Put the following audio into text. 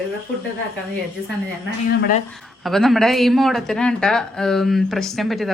ഫുഡൊക്കെ ആക്കാന്ന് വിചാരിച്ചു. സണ്ണി ചേട്ടനാണെങ്കിൽ നമ്മുടെ ഈ മോഡത്തിനാണ് പ്രശ്നം പറ്റിയത്.